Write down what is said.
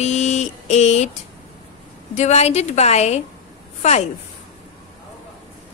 8 divided by 5.